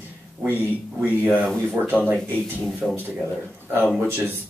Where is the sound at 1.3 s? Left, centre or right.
Centre.